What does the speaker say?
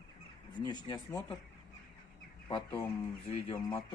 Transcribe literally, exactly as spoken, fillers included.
Внешний осмотр, потом заведем мотор.